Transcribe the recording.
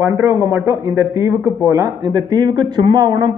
பண்ணுறவங்க மட்டும் இந்த தீவுக்கு போகலாம். இந்த தீவுக்கு சும்மா ஒன்றும்.